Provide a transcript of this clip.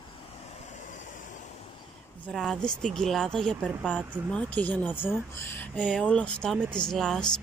Βράδυ στην Κοιλάδα για περπάτημα και για να δω όλα αυτά με τις λάσπες.